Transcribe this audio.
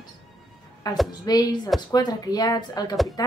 Els dos vells, els quatre criats, el capità.